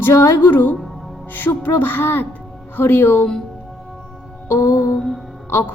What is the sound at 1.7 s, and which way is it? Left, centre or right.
A woman's voice, left.